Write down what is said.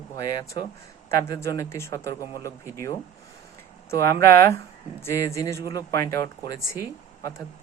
ভয়ে আছো, তাদের জন্য একটি সতর্কমূলক ভিডিও। তো আমরা যে জিনিসগুলো পয়েন্ট আউট করেছি, অর্থাৎ